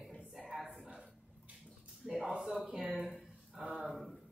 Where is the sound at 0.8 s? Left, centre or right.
Right.